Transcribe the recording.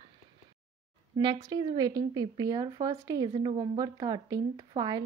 Next is waiting PPR. First is November 13th, file.